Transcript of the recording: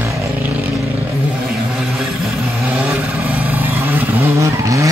(no speech)